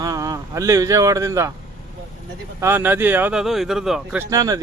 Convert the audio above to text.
ಅಲ್ಲಿ ವಿಜಯವಾಡದಿಂದ. ನದಿ. ನದಿ ಯಾವ್ದದು? ಇದ್ರದ್ದು ಕೃಷ್ಣಾ ನದಿ.